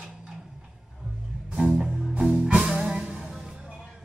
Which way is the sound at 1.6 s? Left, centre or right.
Centre.